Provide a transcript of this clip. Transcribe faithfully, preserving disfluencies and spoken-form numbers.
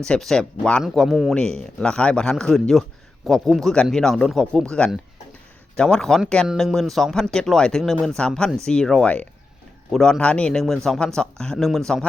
แซ่บๆหวานกว่าหมู่นี่ราคาบ่ทันขึ้นอยู่ควบคุมคือกันพี่น้องโดนควบคุมคือกัน จังหวัดขอนแก่น หมื่นสองพันเจ็ดร้อย ถึง หมื่นสามพันสี่ร้อย อุดรธานี หมื่นสองพัน หมื่นสองพัน